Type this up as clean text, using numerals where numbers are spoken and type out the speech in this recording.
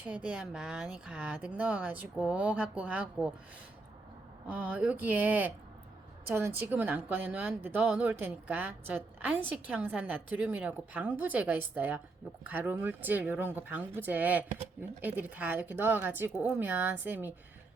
최대한 많이 가득 넣어가지고 갖고 가고, 여기에 저는 지금은 안 꺼내 놓았는데 넣어 놓을 테니까 저 안식향산 나트륨이라고 방부제가 있어요. 요거 가루물질 요런 거 방부제 애들이 다 이렇게 넣어 가지고 오면 쌤이.